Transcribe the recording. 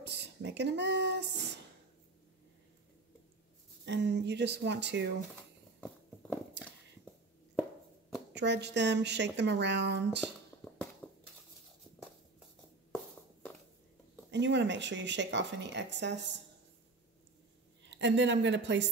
Making a mess. And you just want to dredge them, shake them around. And you want to make sure you shake off any excess. And then I'm going to place